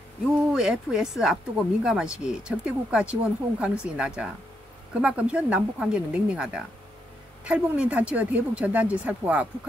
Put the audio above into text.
UFS 앞두고 민감한 시기, 적대국가 지원 호응 가능성이 낮아. 그만큼 현 남북 관계는 냉랭하다. 탈북민 단체의 대북 전단지 살포와 북한